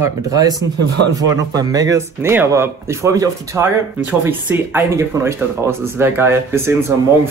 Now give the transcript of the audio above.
Tag mit Reisen. Wir waren vorher noch beim Maggis. Nee, aber ich freue mich auf die Tage und ich hoffe, ich sehe einige von euch da draußen. Es wäre geil. Wir sehen uns dann morgen.